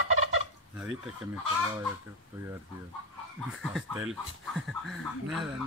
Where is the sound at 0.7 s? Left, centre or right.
Centre.